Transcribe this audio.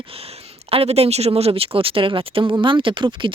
Ale wydaje mi się, że może być około 4 lat temu. Mam te próbki.